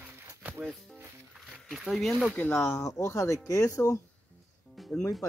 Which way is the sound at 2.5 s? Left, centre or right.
Left.